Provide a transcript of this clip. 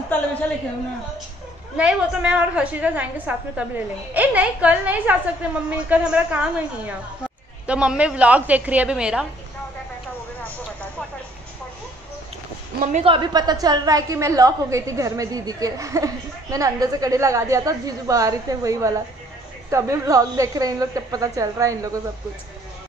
नहीं, वो तो मैं और हर्षिता जाएंगे साथ में, तब ले लेंगे। ए नहीं, कल नहीं जा सकते मम्मी, कल हमारा काम है यहाँ। तो मम्मी व्लॉग देख रही है अभी मेरा। मम्मी को अभी पता चल रहा है कि मैं लॉक हो गई थी घर में दीदी के। मैंने अंदर से कड़ी लगा दिया था, जीजू बाहर ही थे वही वाला। तो अभी व्लॉग देख रहे हैं इन लोग, तब पता चल रहा है इन लोगों को सब कुछ।